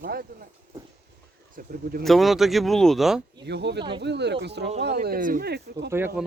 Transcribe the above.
Знайдене. Це при будівництві. Це воно так і було, так? Да? Його відновили, реконструювали. Тобто як воно.